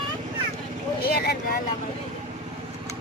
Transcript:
Iya, adalah.